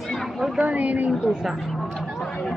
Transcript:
Hold on, ayun na yung pusa.